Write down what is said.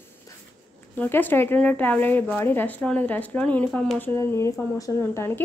Okay, straight లైన్లో travel అయ్యే body రెస్ట్లో ఉన్నది రెస్ట్లో, యూనిఫామ్ మోషన్లో యూనిఫామ్ మోషన్లో ఉండటానికి.